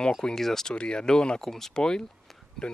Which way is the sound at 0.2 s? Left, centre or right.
Centre.